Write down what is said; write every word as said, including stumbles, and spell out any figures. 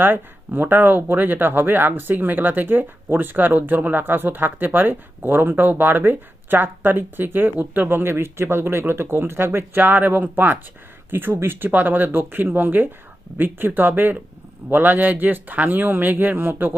মোটার উপরে যেটা হবে, আংশিক মেঘলা থেকে পরিষ্কার রোদ ঝলমলে আকাশও থাকতে পারে, গরমটাও বাড়বে। চার তারিখ থেকে উত্তরবঙ্গে বৃষ্টিপাতগুলো এগুলোতে কমতে থাকবে। চার এবং পাঁচ কিছু বৃষ্টিপাত আমাদের দক্ষিণবঙ্গে বিক্ষিপ্ত হবে, বলা যায় যে স্থানীয় মেঘের মতো।